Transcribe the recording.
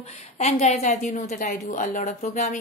And guys, as you know that I do a lot of programming.